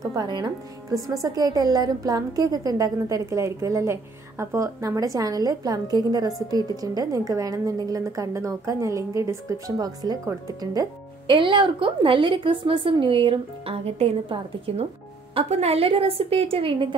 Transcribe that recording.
പറയണം. ക്രിസ്മസ് ഒക്കെ ആയിട്ട് എല്ലാവരും പ്ലം കേക്ക് ഒക്കെ ഉണ്ടാക്കുന്ന തിരക്കിലായിരിക്കും അല്ലേ? അപ്പോൾ നമ്മുടെ ചാനലിൽ പ്ലം കേക്കിന്റെ റെസിപ്പി ഇട്ടിട്ടുണ്ട്. നിങ്ങൾക്ക് വേണമെന്നുണ്ടെങ്കിൽ ഒന്ന് കണ്ടു നോക്കാം. ഞാൻ ലിങ്ക് ഡിസ്ക്രിപ്ഷൻ ബോക്സിൽ കൊടുത്തിട്ടുണ്ട്. എല്ലാവർക്കും നല്ലൊരു ക്രിസ്മസും ന്യൂ ഇയറും ആകട്ടെ എന്ന് പ്രാർത്ഥിക്കുന്നു. അപ്പോൾ നല്ലൊരു റെസിപ്പി ആയിട്ട് വീണ്ടും.